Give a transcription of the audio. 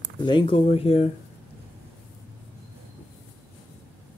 link over here.